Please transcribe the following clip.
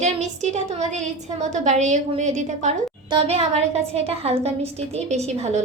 এটার মিষ্টিটা তোমাদের ইচ্ছে মতো বাড়িয়ে কমিয়ে দিতে পারো, তবে আমার কাছে এটা হালকা মিষ্টিতেই বেশি ভালো।